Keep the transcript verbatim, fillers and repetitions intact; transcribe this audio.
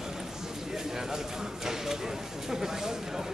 Yeah, that'd be, that'd be good.